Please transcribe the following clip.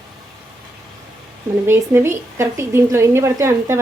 మనం వేసినవి కరెక్ట్ దీంట్లో ఎన్ని పడితే అంత.